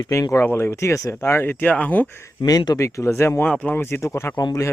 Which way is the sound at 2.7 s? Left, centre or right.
Left.